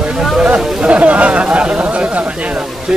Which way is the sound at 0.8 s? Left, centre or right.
Right.